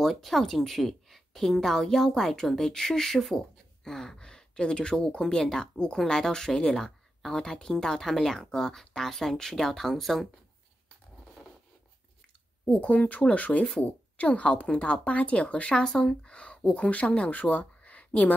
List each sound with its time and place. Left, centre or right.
0.0 s a woman's voice: centre
12.6 s speech: left
15.8 s speech: centre